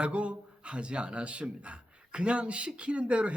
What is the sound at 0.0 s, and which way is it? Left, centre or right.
Speech, right.